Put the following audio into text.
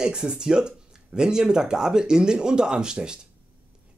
Existiert, wenn ihr mit der Gabel in den Unterarm stecht.